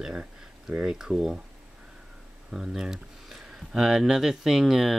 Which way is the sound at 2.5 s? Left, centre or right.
Centre.